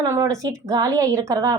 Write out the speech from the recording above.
நம்மளோட சீட் காலியாக இருக்கிறதா?